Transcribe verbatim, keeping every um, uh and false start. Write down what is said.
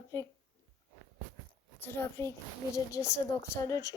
Trafik, trafik birincisi doksan üç.